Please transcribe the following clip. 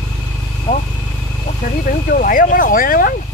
哦，我听你朋友叫来啊，我来爱啊。